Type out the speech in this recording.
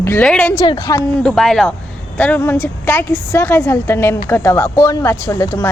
लय डेंजर घाण डुबायला. तर म्हणजे काय किस्सा काय झालं तर नेमकं तवा कोण वाचवलं तुम्हाला?